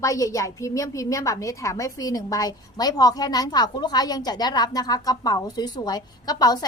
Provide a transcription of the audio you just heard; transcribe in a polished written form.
ใบใหญ่ๆพรีเมียมพรีเมียมแบบนี้แถมให้ฟรี1ใบ ไม่พอแค่นั้นค่ะ คุณลูกค้ายังจะได้รับนะคะ กระเป๋าสวยๆ กระเป๋าใส่